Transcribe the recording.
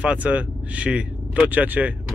Față și tot ceea ce